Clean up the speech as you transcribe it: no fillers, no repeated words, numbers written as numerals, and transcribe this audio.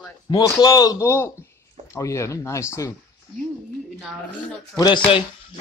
More clothes, boo. Oh yeah, them nice too. You no, you no. What that say?